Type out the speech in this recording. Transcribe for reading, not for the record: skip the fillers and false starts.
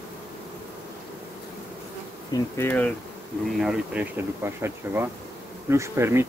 Fiindcă el, dumnealui, trăiește după așa ceva, nu-și permite.